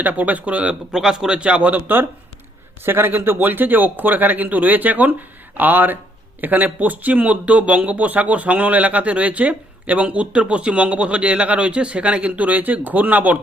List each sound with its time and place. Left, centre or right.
0.0 s speech: right
0.9 s a man's voice: centre; by 1.8 s right
2.8 s speech: right